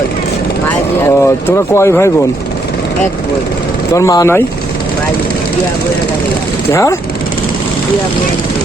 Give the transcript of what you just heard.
ও, তোমরা কয় ভাই বোন? এক বোন। তোমার মা নাই? হ্যাঁ। বিয়া।